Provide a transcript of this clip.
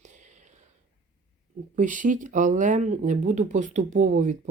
Пишіть, але буду поступово відповідати.